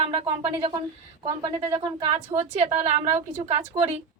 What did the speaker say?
আমরা কোম্পানিতে যখন কাজ হচ্ছে তাহলে আমরাও কিছু কাজ করি।